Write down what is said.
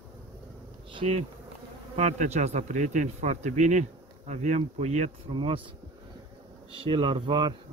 Și partea aceasta, prieteni, foarte bine. Avem puiet frumos și larvar.